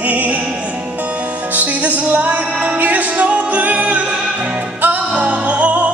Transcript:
See, this life is no good alone.